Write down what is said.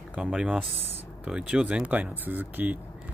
頑張ります。一応前回の続き。